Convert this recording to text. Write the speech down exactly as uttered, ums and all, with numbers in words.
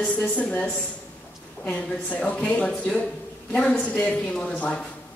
This, this, and this. And Rick say, okay, let's do it. Never missed a day of chemo in his life.